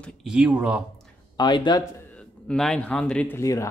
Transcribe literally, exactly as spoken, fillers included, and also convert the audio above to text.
Euro. Aidat nine hundred lira.